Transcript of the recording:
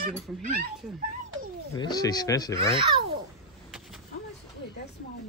Get it from here too. It's expensive, right? How much? Wait, that's small.